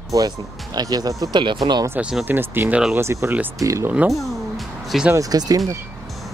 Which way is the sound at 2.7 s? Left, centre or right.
Centre.